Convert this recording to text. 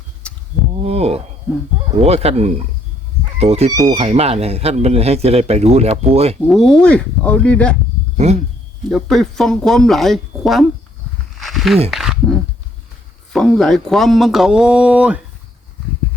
โอ้ โอ้ย คันโตที่ปู่ให้มาเนี่ย คันมันให้จะได้ไปดูแล้วปู่เอ้ย โอ้ย เอานี่แหละ เดี๋ยวไปฟังความหลายความ นี่ ฟังหลายความมันก็ โอ้ย